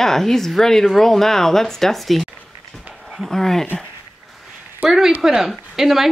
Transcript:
Yeah, he's ready to roll now. That's dusty. All right. Where do we put him? In the